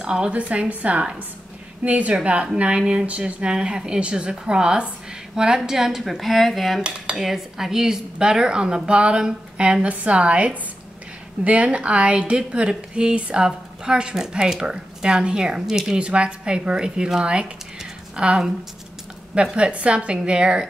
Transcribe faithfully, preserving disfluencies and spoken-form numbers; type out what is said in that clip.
All of the same size. And these are about nine inches, nine and a half inches across. What I've done to prepare them is I've used butter on the bottom and the sides. Then I did put a piece of parchment paper down here. You can use wax paper if you like, um, but put something there.